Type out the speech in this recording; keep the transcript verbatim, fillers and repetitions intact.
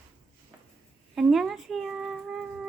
안녕하세요.